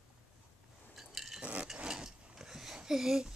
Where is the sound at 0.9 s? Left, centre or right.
Centre.